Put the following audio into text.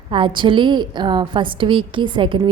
Actually first వీక్కి second.